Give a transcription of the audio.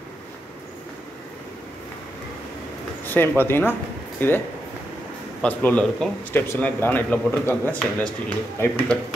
Same பார்த்தீங்கன்னா இது first ஃப்ளோரில் இருக்கும். ஸ்டெப்ஸ் எல்லாம் கிரானைட்டில் போட்டிருக்காங்க. ஸ்டெயின்லெஸ் ஸ்டீல் கைப்பிடி கட்.